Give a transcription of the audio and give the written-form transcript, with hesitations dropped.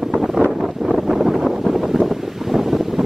(no speech)